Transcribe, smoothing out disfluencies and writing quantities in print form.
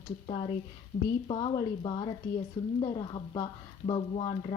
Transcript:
ಹಚ್ಚುತ್ತಾರೆ. ದೀಪಾವಳಿ ಭಾರತೀಯ ಸುಂದರ ಹಬ್ಬ. ಭಗವಾನ್.